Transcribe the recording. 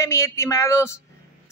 Mis estimados.